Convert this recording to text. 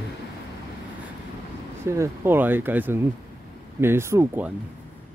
现在后来改成美术馆。